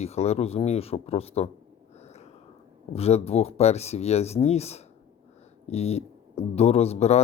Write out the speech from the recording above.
Але розумію, що просто вже двох персів я зніс і дорозбирати.